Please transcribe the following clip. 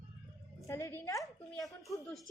তাহলে রিনা, তুমি এখন খুব দুশ্চিন্তা।